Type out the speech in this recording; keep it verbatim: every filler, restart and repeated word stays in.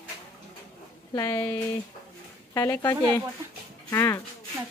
Lại lại lấy coi chị hả?